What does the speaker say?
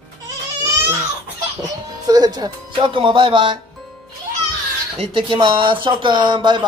すずちゃん、しょうくんもバイバイ。行ってきます。しょうくん、バイバイ。